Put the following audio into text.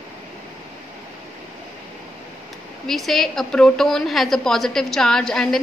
We say a proton has a positive charge and a